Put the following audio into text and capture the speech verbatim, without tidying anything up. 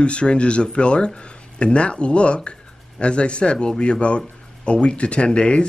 Two syringes of filler, and that look, as I said, will be about a week to ten days.